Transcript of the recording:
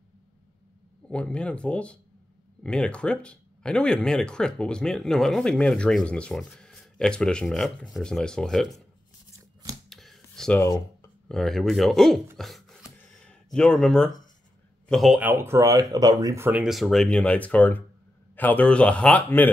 What, Mana Vault? Mana Crypt? I know we had Mana Crypt, but was Mana... No, I don't think Mana Drain was in this one. Expedition Map. There's a nice little hit. So, all right, here we go. Ooh! Y'all remember the whole outcry about reprinting this Arabian Nights card? How there was a hot minute.